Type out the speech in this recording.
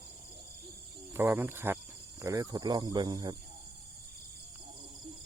เขาว่ามันคักก็เลยทดลองเบิ่งครับ